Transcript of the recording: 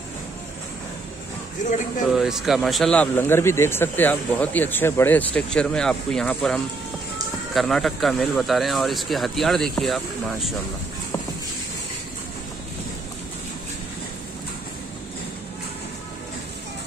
तो इसका माशाल्लाह आप लंगर भी देख सकते हैं आप, बहुत ही अच्छे बड़े स्ट्रक्चर में आपको यहाँ पर हम कर्नाटक का मेल बता रहे हैं। और इसके हथियार देखिए आप माशाल्लाह।